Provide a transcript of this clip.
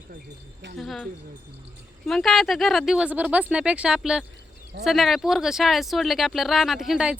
हा. मग काय तर घरात दिवसभर बसण्यापेक्षा आपलं संध्याकाळी पोरग शाळेत सोडलं की आपलं रानात हिंडायचं.